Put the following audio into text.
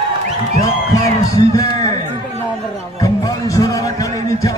Ja'far Side kembali saudara, kali ini.